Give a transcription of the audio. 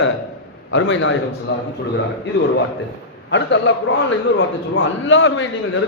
அருமை நாயகம் ஸல்லல்லாஹு சொல்கிறார்கள். இது ஒரு வார்த்தை. அடுத்து அல்லாஹ் குர்ஆன்ல இன்னொரு வார்த்தை சொல்லுவான், அல்லாஹ்வை நீங்கள்